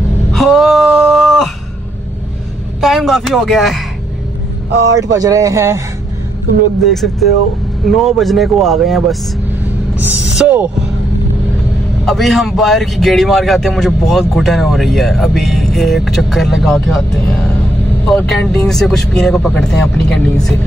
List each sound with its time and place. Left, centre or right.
0.3 s a sound: centre
2.8 s a man's voice: centre
5.1 s speech: centre
6.8 s a man's voice: centre
10.0 s speech: centre
12.1 s a man's voice: centre
18.0 s a man's voice: centre